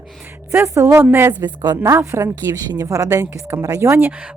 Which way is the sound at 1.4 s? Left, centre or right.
Right.